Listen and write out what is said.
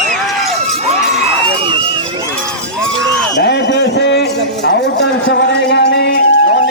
దయచేసి అవుటర్స్ ఎవరే కానీ.